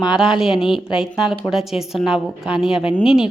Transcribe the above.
మారాలి అని ప్రయత్నాలు కూడా చేస్తున్నావు. కానీ అవన్నీ నీకు.